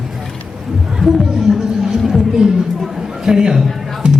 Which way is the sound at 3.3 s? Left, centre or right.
Centre.